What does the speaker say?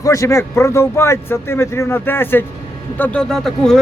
Хочемо як продовбати сантиметрів на 10, ну, та на таку глибину.